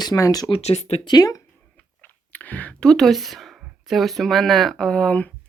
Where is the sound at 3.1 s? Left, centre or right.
Centre.